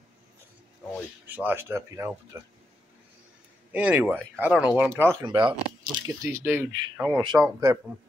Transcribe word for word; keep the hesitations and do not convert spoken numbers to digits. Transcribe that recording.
Only sliced up, you know. But the, anyway, I don't know what I'm talking about. Let's get these dudes. I want to salt and pepper them.